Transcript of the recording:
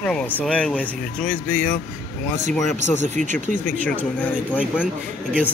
So anyways, if you enjoyed this video and want to see more episodes in the future, please make sure to hit the like button and give us